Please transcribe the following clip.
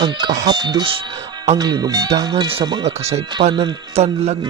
Ang kahapdos ang linugdangan sa mga kasaypanan tanlag.